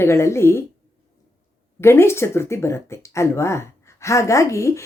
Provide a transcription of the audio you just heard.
ಗಳಲ್ಲಿ ಗಣೇಶ್ ಚತುರ್ಥಿ ಬರುತ್ತೆ ಅಲ್ವಾ? ಹಾಗಾಗಿ.